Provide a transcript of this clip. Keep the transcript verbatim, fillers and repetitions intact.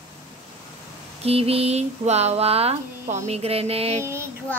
Kiwi, guava, pomegranate. Kiwi.